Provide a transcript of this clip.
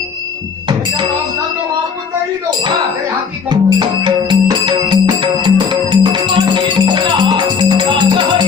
बाप सांगतो, बाप म्हणतो. हाती.